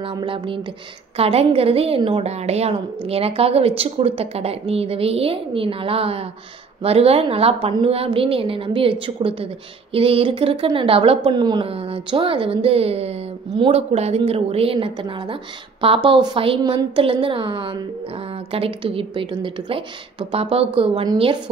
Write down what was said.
பண்ணலாம்ல அப்படின்ட்டு. கடைங்கிறது என்னோடய அடையாளம், எனக்காக வச்சு கொடுத்த கடை. நீ இதை வையி, நீ நல்லா வருவ, நல்லா பண்ணுவ அப்படின்னு என்னை நம்பி வச்சு கொடுத்தது. இதை இருக்க இருக்க நான் டெவலப் பண்ணணுன்னாச்சும் அதை வந்து மூடக்கூடாதுங்கிற ஒரே எண்ணத்தினால தான் பாப்பாவை 5 மந்த்துலேருந்து நான் கடைக்கு தூக்கிட்டு போயிட்டு வந்துட்டுருக்கிறேன். இப்போ பாப்பாவுக்கு 1 இயர்.